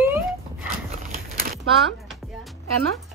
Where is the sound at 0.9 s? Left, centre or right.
Right.